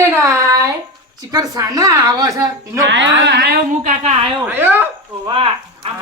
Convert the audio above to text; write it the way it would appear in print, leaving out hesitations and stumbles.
નાય શિખર સાના આવે છે એનો. આયો આયો, હું કાકા આયો. આયો. ઓવા. આ.